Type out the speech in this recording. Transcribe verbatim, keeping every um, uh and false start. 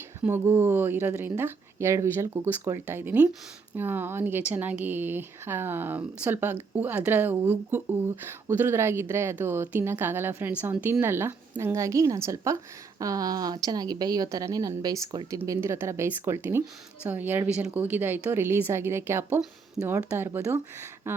ಮಗು ಇರೋದ್ರಿಂದ ಎರಡು ವಿಷಲ್ ಕೂಗಿಸ್ಕೊಳ್ತಾ ಇದ್ದೀನಿ. ಅವನಿಗೆ ಚೆನ್ನಾಗಿ ಸ್ವಲ್ಪ ಅದರ ಉಗ್ಗು ಉದುರುದ್ರಾಗಿದ್ದರೆ ಅದು ತಿನ್ನೋಕ್ಕಾಗಲ್ಲ ಫ್ರೆಂಡ್ಸ್, ಅವ್ನು ತಿನ್ನಲ್ಲ. ಹಾಗಾಗಿ ನಾನು ಸ್ವಲ್ಪ ಚೆನ್ನಾಗಿ ಬೇಯೋ ಥರನೇ ನಾನು ಬೇಯಿಸ್ಕೊಳ್ತೀನಿ, ಬೆಂದಿರೋ ಥರ ಬೇಯಿಸ್ಕೊಳ್ತೀನಿ. ಸೊ ಎರಡು ವಿಷಲ್ ಕೂಗಿದಾಯಿತು, ರಿಲೀಸ್ ಆಗಿದೆ ಕ್ಯಾಪು, ನೋಡ್ತಾ ಇರ್ಬೋದು.